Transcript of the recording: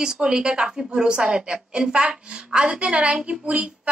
को लेकर काफी भरोसा रहता है। इनफैक्ट आदित्य नारायण की पूरी